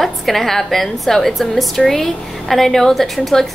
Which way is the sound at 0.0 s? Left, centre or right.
Centre.